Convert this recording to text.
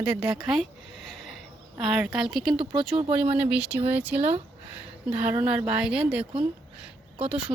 দেখায়। আর কালকে কিন্তু প্রচুর পরিমাণে বৃষ্টি হয়েছিল, ধারণার বাইরে। দেখুন কত।